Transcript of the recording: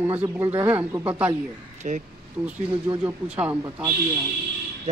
वहाँ से बोल रहे हैं, हमको बताइए। ठीक। तो उसी में जो जो पूछा हम बता दिए हैं।